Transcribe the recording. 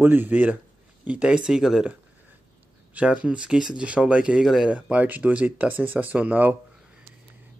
Oliveira. E tá isso aí, galera. Já não esqueça de deixar o like aí, galera. Parte 2 aí tá sensacional.